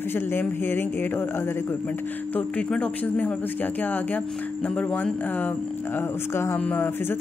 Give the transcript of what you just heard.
Limb, hearing aid और other equipment. तो treatment options में हमारे पास क्या क्या आ गया? नंबर 1, उसका हम फिजियोथेरेपी।